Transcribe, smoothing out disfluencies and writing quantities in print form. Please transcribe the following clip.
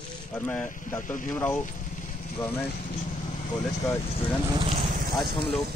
और मैं doctor Bhimrao government college का स्टूडेंट हूँ। आज हम लोग।